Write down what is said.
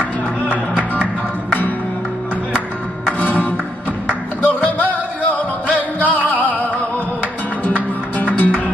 Cuando remedio no tenga.